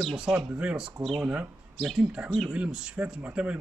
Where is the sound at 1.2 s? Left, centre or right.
Right.